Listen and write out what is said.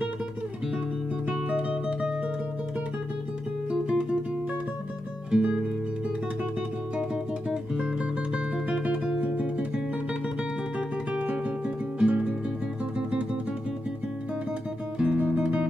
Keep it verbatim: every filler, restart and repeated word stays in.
(no speech)